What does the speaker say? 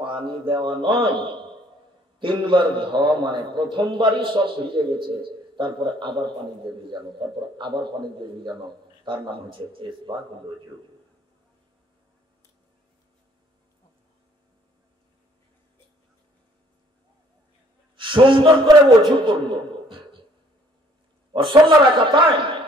পানি দেওয়া নয়, তিনবার ধোয়া মানে প্রথমবারই সব ভিজে গেছে, তারপরে আবার পানি দিয়ে ভিজানো, তারপর আবার পানি দিয়ে ভিজানো, তার নাম হচ্ছে ইসবাগুল ওযু। সুন্দর করে ওযু করলো, অসল্লা রাকাতাইন।